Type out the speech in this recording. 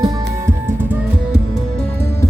(no speech)